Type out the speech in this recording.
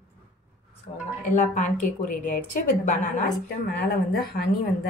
So எல்லா pan கேக்கும் ready ஆகிடுச்சு வித் பனானா. மேலே வந்து ஹனி வந்து.